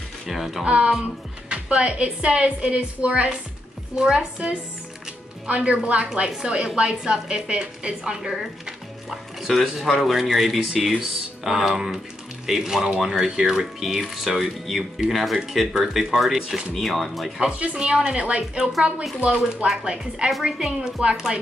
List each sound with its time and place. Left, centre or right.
0.3 s speech: centre
0.7 s a woman's voice: right
16.7 s speech: centre
17.4 s a woman's voice: centre